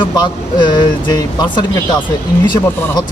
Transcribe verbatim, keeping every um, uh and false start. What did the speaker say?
যে বার্থ সার্টিফিকেটটা আছে ইংলিশে বর্তমানে হচ্ছে।